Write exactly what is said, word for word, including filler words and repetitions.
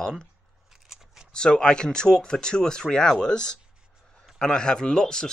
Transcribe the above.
So I can talk for two or three hours, and I have lots of